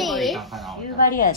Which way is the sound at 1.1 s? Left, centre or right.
Left.